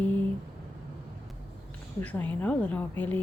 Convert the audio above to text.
ခုဆိုရင်တော့သတော်ဘဲလေး။